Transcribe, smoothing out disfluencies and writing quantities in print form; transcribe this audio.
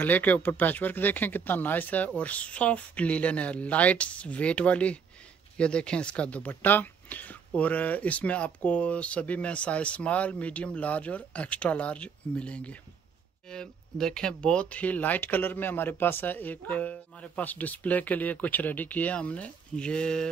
गले के ऊपर पैचवर्क देखें कितना नाइस है और सॉफ्ट लीलन है, लाइट वेट वाली। ये देखें इसका दुपट्टा, और इसमें आपको सभी में size small, medium, large और एक्स्ट्रा लार्ज मिलेंगे। देखें बहुत ही लाइट कलर में हमारे पास है। एक हमारे पास डिस्प्ले के लिए कुछ रेडी किए हमने। ये।